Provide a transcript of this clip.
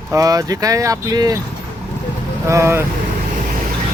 जे काय आपली.